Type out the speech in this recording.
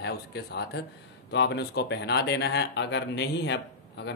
है उसके साथ, तो आपने उसको पहना देना है। अगर नहीं है, अगर